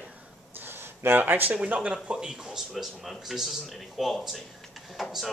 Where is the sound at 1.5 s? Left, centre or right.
Right.